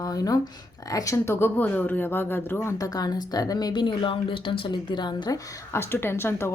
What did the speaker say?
Action ತೊಗೋಬೋದು ಅವರು ಯಾವಾಗಾದರೂ ಅಂತ ಕಾಣಿಸ್ತಾ ಇದೆ. ಮೇ ಬಿ ನೀವು ಲಾಂಗ್ ಡಿಸ್ಟೆನ್ಸಲ್ಲಿ ಇದ್ದೀರಾ ಅಂದರೆ ಅಷ್ಟು ಟೆನ್ಷನ್.